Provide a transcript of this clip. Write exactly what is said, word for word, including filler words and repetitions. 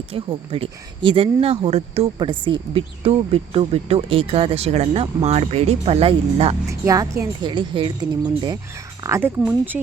ಹೋಗಬೇಡಿ. ಇದನ್ನು ಹೊರತುಪಡಿಸಿ ಬಿಟ್ಟು ಬಿಟ್ಟು ಬಿಟ್ಟು ಏಕಾದಶಿಗಳನ್ನು ಮಾಡಬೇಡಿ, ಫಲ ಇಲ್ಲ. ಯಾಕೆ ಅಂತ ಹೇಳಿ ಹೇಳ್ತೀನಿ ಮುಂದೆ. ಅದಕ್ಕೆ ಮುಂಚೆ.